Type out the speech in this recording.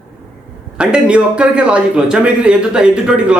అంటే నీ ఒక్కరికే లాజిక్లు వచ్చా, మీకు ఎదుటోటికి?